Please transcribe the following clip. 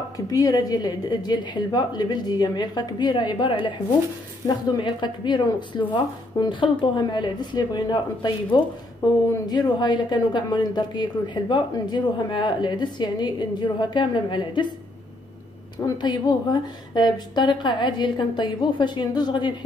كبيرة ديال الحلبة البلدية، معلقه كبيرة عبارة على حبوب. ناخذ معلقه كبيرة ونغسلوها ونخلطوها مع العدس اللي بغينا نطيبو، ونديروها الا كانوا كاع مالين الدار كياكلوا الحلبة نديروها مع العدس، يعني نديروها كاملة مع العدس ونطيبوه بطريقة عادية اللي كنطيبوه. فاش ينضج غادي.